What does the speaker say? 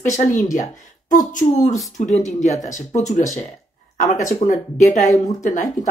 Specially India, প্রচুর student ইন্ডিয়াতে আসে, প্রচুর আসে। আমার কাছে কোনো ডেটা এই মুহূর্তে নাই, কিন্তু।